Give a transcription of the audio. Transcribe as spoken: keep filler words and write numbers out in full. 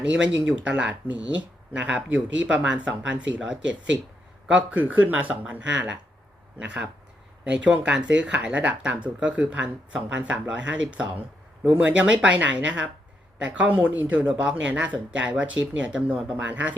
นี้มันยังอยู่ตลาดหมีนะครับ อยู่ที่ประมาณ สองพันสี่ร้อยเจ็ดสิบ ก็คือขึ้นมา สองพันห้าร้อยละ นะครับ ในช่วงการซื้อขายระดับต่ำสุดก็คือ สองพันสามร้อยห้าสิบสอง ดูเหมือนยังไม่ไปไหนนะครับ แต่ข้อมูล Into the Box เนี่ยน่าสนใจว่าชิปเนี่ยจำนวนประมาณ